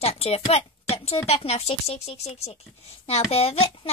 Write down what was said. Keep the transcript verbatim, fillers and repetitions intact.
Jump to the front, jump to the back. Now shake, shake, shake, shake, shake. Now pivot. Now.